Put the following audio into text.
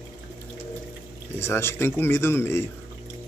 Eles acham que tem comida no meio.